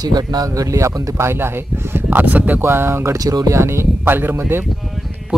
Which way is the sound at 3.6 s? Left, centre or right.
Right.